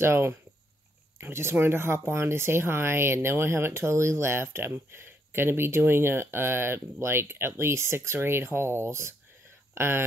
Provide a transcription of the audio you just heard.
So I just wanted to hop on to say hi, and no, I haven't totally left. I'm going to be doing like at least 6 or 8 hauls.